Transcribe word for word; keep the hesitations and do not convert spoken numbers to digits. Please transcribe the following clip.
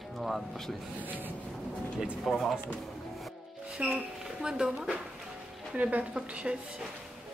Ну ладно, пошли. Я тебе поломался. Все, мы дома. Ребят, попрощайтесь.